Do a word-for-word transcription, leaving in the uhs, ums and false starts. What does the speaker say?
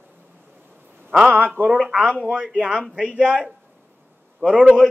હા હા, કરોડ આમ હોય એ આમ થઈ જાય, કરોડ હોય.